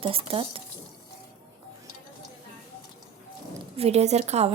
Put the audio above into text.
असतात. व्हिडिओ जर का